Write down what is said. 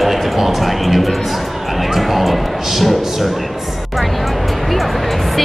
I like to call tiny humans. I like to call them short circuits. Right now, we over here.